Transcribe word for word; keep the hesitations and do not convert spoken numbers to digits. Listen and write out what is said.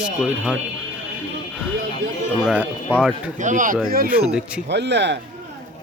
হাট আমরা পাট বিক্রয়ের দৃশ্য দেখছি।